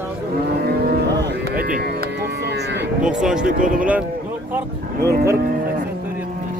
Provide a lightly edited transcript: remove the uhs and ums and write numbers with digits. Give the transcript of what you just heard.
Ayting. 93 kodi bilan 040 040.